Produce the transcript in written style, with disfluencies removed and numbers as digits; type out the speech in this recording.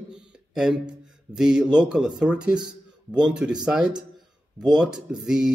and the local authorities want to decide what the